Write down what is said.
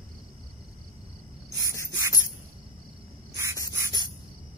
(no speech)